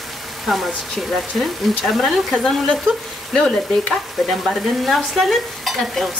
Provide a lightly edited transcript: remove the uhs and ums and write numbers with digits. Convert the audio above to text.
Parmesan cheese ኣችንን እንጨምራለን። ከዛን ሁለቱን ለ2 ደቂቃ በደንብ አድርገን እናበስላለን። ቀጣዩን